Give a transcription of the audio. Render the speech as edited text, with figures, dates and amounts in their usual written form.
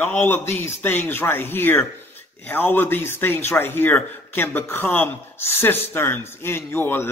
All of these things right here, all of these things right here can become cisterns in your